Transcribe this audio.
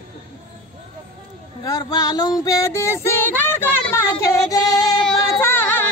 गर्भालुङ पेदिसी घरघरमा खेदे।